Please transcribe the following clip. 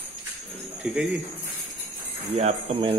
ठीक है जी, ये आपका मेन।